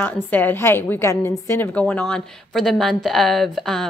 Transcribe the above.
Out and said, hey, we've got an incentive going on for the month of